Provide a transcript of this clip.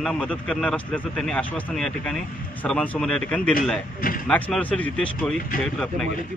मदत करणार असल्याचं त्यांनी आश्वासन या ठिकाणी सर्वांसमोर या ठिकाणी दिलेलं आहे. मॅक्स मराठीसाठी जितेश कोळी, थेट रत्नागिरी.